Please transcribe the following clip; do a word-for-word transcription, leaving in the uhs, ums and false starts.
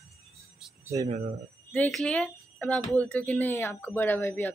सही में। देख लिए, अब आप बोलते हो कि नहीं आपका बड़ा भाई भी।